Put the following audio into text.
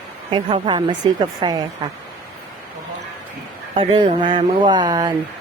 ให้เขาพามาซื้อกาแฟค่ะ ออเดอร์มาเมื่อวาน